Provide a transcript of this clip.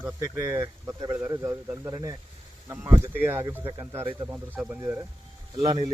10 ಎಕರೆ ಭತ್ತ ಬೆಳೆದಾರೆ. ಅದಲ್ಲದೆ ನಮ್ಮ ಜೊತೆಗೆ ಆಗಮಿಸತಕ್ಕಂಥ ರೈತ ಬಾಂಧವರು ಸಹ ಬಂದಿದ್ದಾರೆ. ಎಲ್ಲ ಇಲ್ಲಿ.